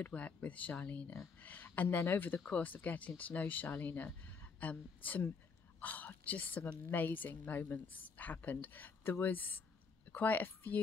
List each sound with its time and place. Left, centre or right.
0.0 s speech: centre